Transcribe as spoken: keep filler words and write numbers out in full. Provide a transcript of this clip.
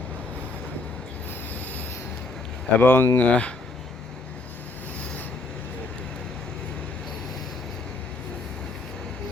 এবং।